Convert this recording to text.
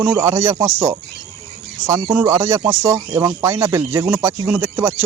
Conure 8500, সানকনুর 8500 এবং pineapple যেগুলো পাখিগুলো দেখতে পাচ্ছ।